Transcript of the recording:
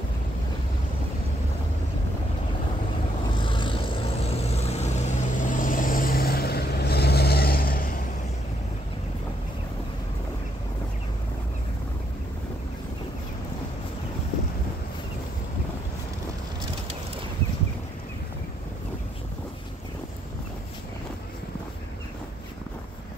(no speech)